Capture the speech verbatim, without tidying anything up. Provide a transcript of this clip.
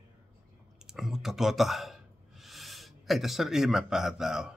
Mutta tuota, ei tässä ihmeempää hätää ole.